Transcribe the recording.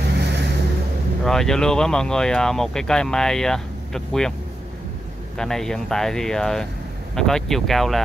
Rồi giao lưu với mọi người một cái cây mai trực quyền. Cây này hiện tại thì nó có chiều cao là